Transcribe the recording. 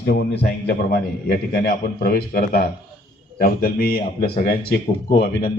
म्हणून सांगितल्याप्रमाणे या ठिकाणी आपण प्रवेश करत आहात, त्याबद्दल मी आपल्या सगळ्यांचे खूप खूप अभिनंदन.